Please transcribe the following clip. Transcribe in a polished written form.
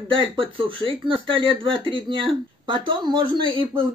Даль подсушить на столе 2-3 дня. Потом можно и